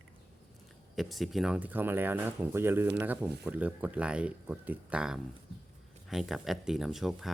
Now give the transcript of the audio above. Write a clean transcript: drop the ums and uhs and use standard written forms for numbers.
FC พี่น้องที่เข้ามาแล้วนะครับผมก็อย่าลืมนะครับผมกด love กดไลค์กดติดตาม ให้กับแอดตีนำโชคพา